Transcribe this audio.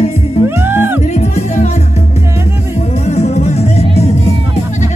Diretso sa paano?